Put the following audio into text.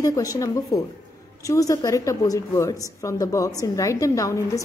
The question number 4. Choose the correct opposite words from the box and write them down in the